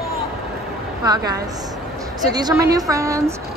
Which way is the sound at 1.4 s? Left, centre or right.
Centre.